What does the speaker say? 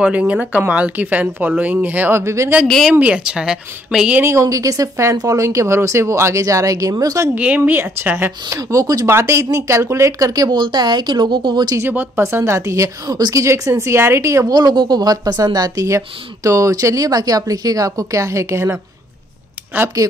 Following है ना, कमाल की फैन फॉलोइंग है। और विवियन का गेम भी अच्छा है। मैं ये नहीं कहूँगी कि सिर्फ फैन फॉलोइंग के भरोसे वो आगे जा रहा है गेम में, उसका गेम भी अच्छा है। वो कुछ बातें इतनी कैलकुलेट करके बोलता है कि लोगों को वो चीज़ें बहुत पसंद आती है। उसकी जो एक सिंसियरिटी है वो लोगों को बहुत पसंद आती है। तो चलिए, बाकी आप लिखिएगा आपको क्या है कहना। आपके।